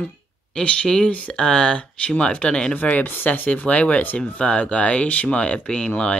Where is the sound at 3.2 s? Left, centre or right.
Left.